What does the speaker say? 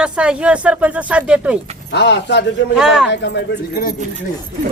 ह्यो सरपंच साथ देतोय. हा, साधे म्हणजे काय कमाई भेटते.